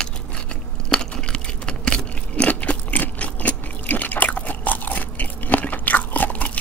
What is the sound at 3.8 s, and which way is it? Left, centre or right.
Chewing, left.